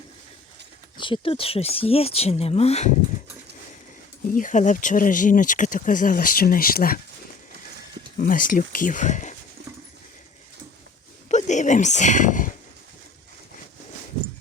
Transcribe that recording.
Чи тут щось є, чи нема. Їхала вчора жіночка, то казала, що знайшла маслюків. Подивимося.